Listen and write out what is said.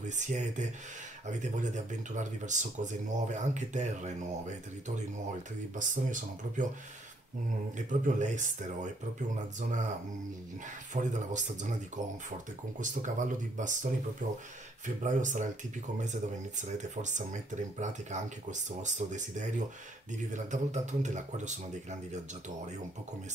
Siete, avete voglia di avventurarvi verso cose nuove, anche terre nuove, territori nuovi. Il tre di bastoni sono proprio, è proprio l'estero, è proprio una zona fuori dalla vostra zona di comfort, e con questo cavallo di bastoni proprio febbraio sarà il tipico mese dove inizierete forse a mettere in pratica anche questo vostro desiderio di vivere. D'altronde l'Acquario sono dei grandi viaggiatori, è un po' come